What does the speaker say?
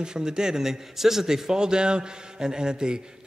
from the dead. And it says that they fall down and that they